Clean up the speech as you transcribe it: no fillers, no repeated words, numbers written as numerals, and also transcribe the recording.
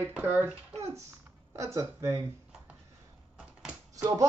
Card. That's a thing. So